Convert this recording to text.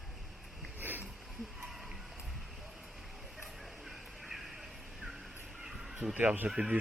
Тут я вже підійшов.